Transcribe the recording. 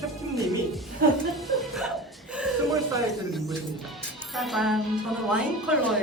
캡틴님이 small 사이즈를 입으십니다. 짜잔. 저는 와인 컬러의.